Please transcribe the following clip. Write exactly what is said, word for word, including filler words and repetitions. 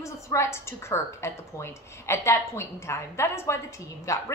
Was a threat to Kirk at the point, at that point in time. That is why the team got rid